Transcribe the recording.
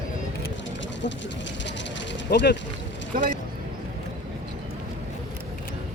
Okay.